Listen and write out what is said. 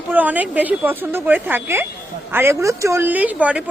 পুরো অনেক বেশি পছন্দ করে থাকে। আর এগুলো 40 বডি।